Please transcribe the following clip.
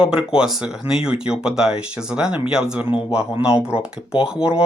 Абрикоси гниють і опадають ще зеленим, я б звернув увагу на обробки по хворобам.